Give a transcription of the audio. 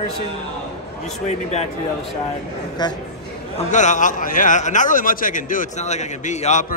You swayed me back to the other side. Okay. I'm good. Yeah, not really much I can do. It's not like I can beat you up or